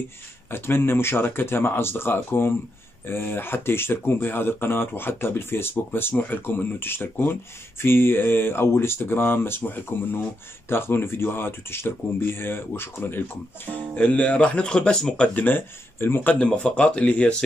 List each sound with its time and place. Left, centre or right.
0.5 s speech: left; by 15.4 s centre
15.4 s speech: left
16.3 s speech: centre